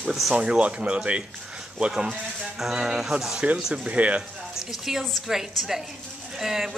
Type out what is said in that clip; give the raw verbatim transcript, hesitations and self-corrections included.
With the song You Like a Melody. Welcome. Uh, how does it feel to be here? It feels great today. Uh,